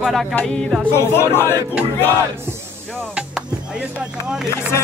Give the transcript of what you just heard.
Paracaídas con forma de pulgar. Yo, ahí está, chavales.